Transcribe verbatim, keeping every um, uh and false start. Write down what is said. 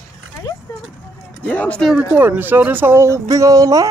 Are you still recording? Yeah, I'm still recording to show this whole big old line.